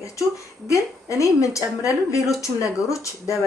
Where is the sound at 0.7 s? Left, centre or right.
Left.